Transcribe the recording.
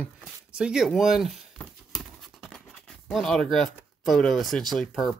So you get one autographed photo essentially per